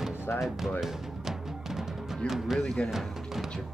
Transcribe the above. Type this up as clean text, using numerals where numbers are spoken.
Side boy, you're really gonna have to get your